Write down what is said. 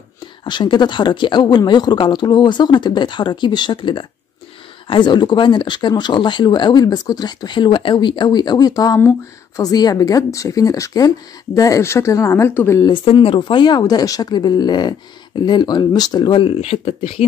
عشان كده تحركيه أول ما يخرج على طول وهو سخن تبداي تحركيه بالشكل ده. عايزه أقول لكم بقى ان الاشكال ما شاء الله حلوة قوي، البسكوت ريحته حلوة قوي قوي قوي، طعمه فظيع بجد. شايفين الاشكال؟ ده الشكل اللي أنا عملته بالسن الرفيع، وده الشكل اللي هي المشط اللي هو الحتة التخينه.